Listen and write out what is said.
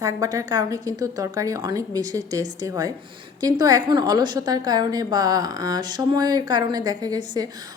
শাক বাটার কারণে কিন্তু তরকারি অনেক বেশি টেস্টি হয়। কিন্তু এখন অলসতার কারণে বা সময়ের কারণে দেখা গেছে।